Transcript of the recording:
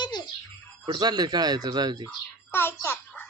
कुठं चालले खेळायचं जाऊ?